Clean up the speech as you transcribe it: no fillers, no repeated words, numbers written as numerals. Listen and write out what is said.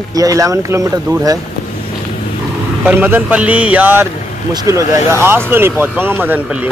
या 11 किलोमीटर दूर है, पर मदनपल्ली यार मुश्किल हो जाएगा, आज तो नहीं पहुंच पाऊंगा मदनपल्ली।